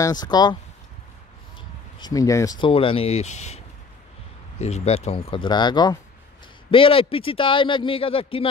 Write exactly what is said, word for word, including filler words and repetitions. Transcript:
Szlovenska, és mindjárt jön Stolen és, és Betonka drága. Béla, egy picit állj meg, még ezek.